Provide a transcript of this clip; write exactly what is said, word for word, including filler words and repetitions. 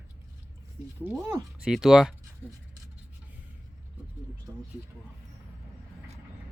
สี่ตัว สี่ตัว สิบสองสี่ตัว